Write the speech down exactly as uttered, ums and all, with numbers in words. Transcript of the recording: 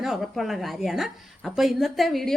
ഉറപ്പുള്ള കാര്യമാണ്. അപ്പോൾ ഇന്നത്തെ വീഡിയോ.